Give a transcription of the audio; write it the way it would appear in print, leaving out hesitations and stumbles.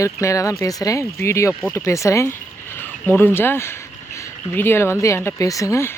நேருக்கு நேராக தான் பேசுகிறேன், வீடியோ போட்டு பேசுகிறேன். முடிஞ்சால் வீடியோவில் வந்து என்கிட்ட பேசுங்க.